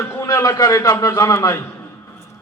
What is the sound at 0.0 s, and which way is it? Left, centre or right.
A man's voice, left.